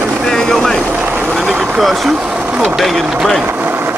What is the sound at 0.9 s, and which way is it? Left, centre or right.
Vehicle, right.